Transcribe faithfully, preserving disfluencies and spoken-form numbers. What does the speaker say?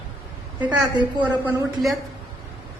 हे काय आता हे पोरं पण उठल्यात.